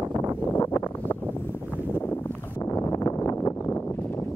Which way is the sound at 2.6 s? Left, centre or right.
Left.